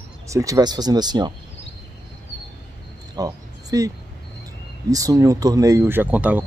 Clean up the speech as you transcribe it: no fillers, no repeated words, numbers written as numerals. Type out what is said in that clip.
Se ele tivesse fazendo assim, ó. Ó, fi. Isso em um torneio já contava.